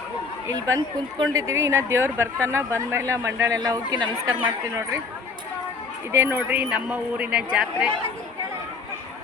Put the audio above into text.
ಇಲ್ಲಿ ಬಂದು ಕುಂತ್ಕೊಂಡಿದ್ದೀವಿ. ಇನ್ನು ದೇವ್ರು ಬರ್ತಾನ, ಬಂದ್ಮೇಲೆ ಮಂಡಳೆಲ್ಲ ಹೋಗಿ ನಮಸ್ಕಾರ ಮಾಡ್ತೀವಿ ನೋಡ್ರಿ. ಇದೇ ನೋಡ್ರಿ ನಮ್ಮ ಊರಿನ ಜಾತ್ರೆ.